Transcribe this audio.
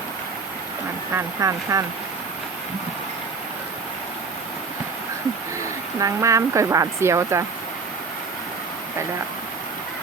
หันหันหันหัน นางมามันค่อยหวาดเสียวจ้ะ ไปแล้ว